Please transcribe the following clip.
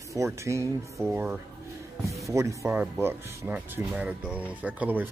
14 for 45 bucks. Not too mad at those. That colorway is